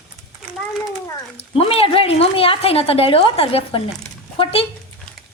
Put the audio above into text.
મમ્મીએ ઢોળી, મમ્મી હાથે નતો ડાળ્યો હો તાર વેફરને. ખોટી.